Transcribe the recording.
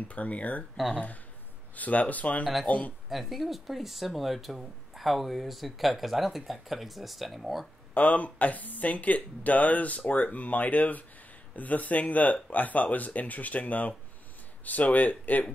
Premiere. Uh-huh. So that was fun. And I think it was pretty similar to how it was cut, because I don't think that cut exists anymore. I think it does, or it might have. The thing that I thought was interesting, though, so it